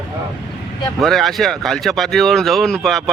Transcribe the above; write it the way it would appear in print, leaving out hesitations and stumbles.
बरं, अशा खालच्या पातळीवरून जाऊन.